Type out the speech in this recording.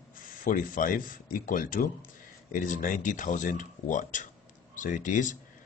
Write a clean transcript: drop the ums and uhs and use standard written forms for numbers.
45 equal to, it is 90,000 watt. So it is